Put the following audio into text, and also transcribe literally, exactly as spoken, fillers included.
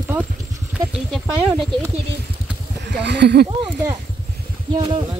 Cái chị chạy phải không để chị chị đi. Chọn nó. Ô, đẹp. Vô luôn.